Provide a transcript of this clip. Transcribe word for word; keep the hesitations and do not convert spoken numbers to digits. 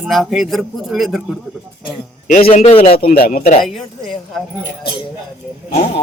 నాకు ఇద్దరు కూతురు, ఇద్దరు కొడుకులు. వేసి ఎన్ని రోజులు అవుతుందా ముద్ర? అయ్యి ఉంటుంది, ఆరు, ఆరు, ఆరు నెలలు. ఆ?